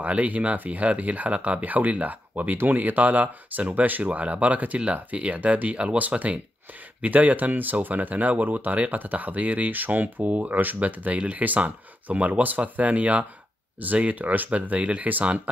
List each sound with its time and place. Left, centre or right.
0.0 s speech: right